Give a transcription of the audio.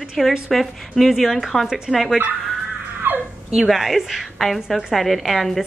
The Taylor Swift New Zealand concert tonight, which you guys, I am so excited, and this